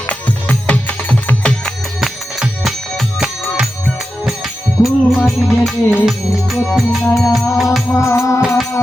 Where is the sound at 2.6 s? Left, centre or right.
Centre.